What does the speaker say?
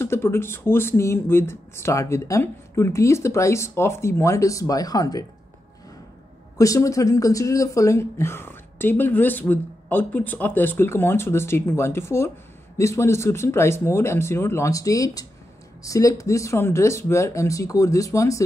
Of the products whose name with start with M to increase the price of the monitors by 100. Question number 13. Consider the following table dress with outputs of the SQL commands for the statement 1 to 4. This one description, price mode, MC note, launch date. Select this from dress where MC code this one.